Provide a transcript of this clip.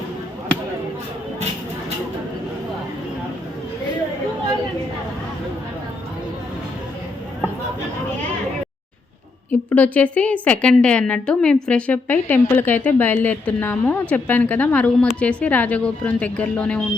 ఇప్పుడు వచ్చేసి second day అన్నట్టు మేము ఫ్రెష్ అప్ అయి టెంపుల్కి అయితే బయలుదేరుతున్నాము. చెప్పాను కదా, మా రూమ్ వచ్చేసి రాజగోపురం దగ్గరలోనే.